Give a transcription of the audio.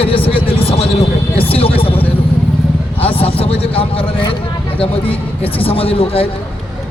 हे सगळे दलित समाजाचे लोक आहेत, SC लोक आहेत, समाजाचे लोक आहेत. आज साफसफाईचे काम करणारे आहेत, त्याच्यामध्ये SC समाजाचे लोक आहेत.